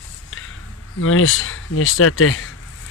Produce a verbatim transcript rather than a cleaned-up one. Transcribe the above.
No niestety.